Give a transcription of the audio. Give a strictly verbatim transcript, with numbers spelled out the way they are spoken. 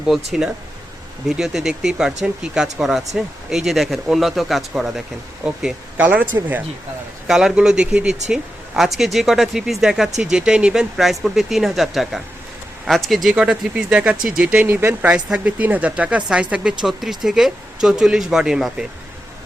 বলছি না, ভিডিওতে দেখতেই পারছেন কি কাজ করা আছে। এই যে দেখেন, উন্নত কাজ করা দেখেন। ওকে, কালার আছে ভাইয়া? জি, কালার আছে। কালারগুলো দেখিয়ে দিচ্ছি। আজকে যে কটা থ্রি পিস দেখাচ্ছি, যেটাই নেবেন প্রাইস পড়বে তিন হাজার টাকা। আজকে যে কটা থ্রি পিস দেখাচ্ছি, যেটাই নেবেন প্রাইস থাকবে তিন হাজার টাকা। সাইজ থাকবে ছত্রিশ থেকে চৌচল্লিশ বডির মাপে।